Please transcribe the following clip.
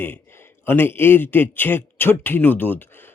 અને એ રીતે છેક છઠ્ઠીનું દૂધ.